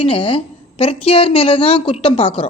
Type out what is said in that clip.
பிரத்தியார் மேலே தான் குத்தம் பார்க்குறோம்.